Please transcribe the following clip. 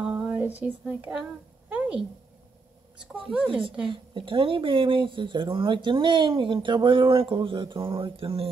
Oh, she's like, hey, what's going on out there? The tiny baby says, I don't like the name. You can tell by the wrinkles, I don't like the name.